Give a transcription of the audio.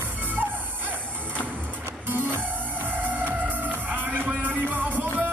Arriba, arriba, en.